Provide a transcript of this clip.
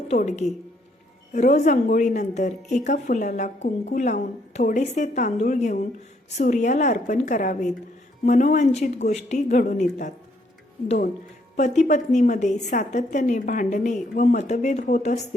तोडगे. रोज अंघोळीनंतर एका फुलाला कुंकू लावून थोडेसे तांदूळ घेऊन सूर्याला अर्पण करावेत. मनोवांछित गोष्टी घडून येतात. 2. पती पत्नीमध्ये सातत्याने भांडणे व मतभेद होत असतील.